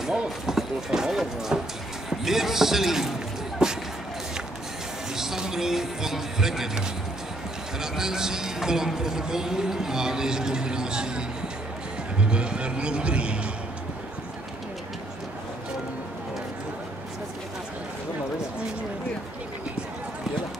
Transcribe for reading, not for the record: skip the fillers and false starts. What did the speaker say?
Meert Celine. Lisandro van Vrekken. Ter attentie van het protocol, na deze combinatie hebben we er nog drie.